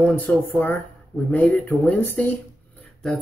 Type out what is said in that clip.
Going so far. We made it to Wednesday. That's